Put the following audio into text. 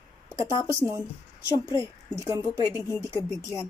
Pagkatapos nun, syempre, hindi kami po pwedeng hindi ka bigyan.